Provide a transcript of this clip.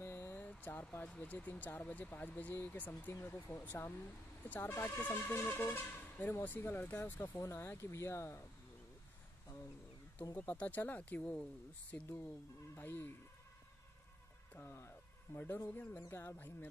4-5 बजे, 3-4 बजे, 5 बजे के समथिंग मेरे को शाम के 4-5 के समथिंग मेरे को मेरे मौसी का लड़का है उसका फ़ोन आया कि भैया तुमको पता चला कि वो सिद्धू भाई का मर्डर हो गया। मैंने कहा यार भाई मैं।